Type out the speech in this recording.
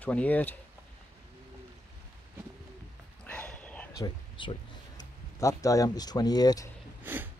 28. Sorry. That diameter is 28.